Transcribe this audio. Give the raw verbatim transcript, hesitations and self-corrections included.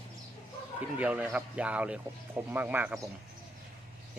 ชิ้นเดียวเลยครับ ยาวเลยคมมากๆครับผม